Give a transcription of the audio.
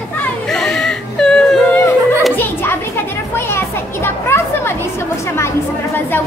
Gente, a brincadeira foi essa. E da próxima vez que eu vou chamar a Alice pra fazer